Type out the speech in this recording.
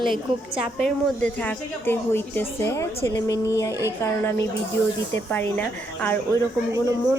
খুব চাপের মধ্যে থাকতে হইতেছে ছেলে মেয়ে নিয়ে, এই কারণে আমি ভিডিও দিতে পারি না। আর ওই রকম কোনো মন।